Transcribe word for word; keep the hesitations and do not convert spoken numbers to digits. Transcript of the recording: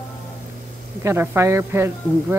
We got our fire pit and grill.